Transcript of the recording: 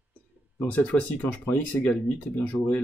Donc cette fois-ci, quand je prends x égale 8, eh bien j'aurai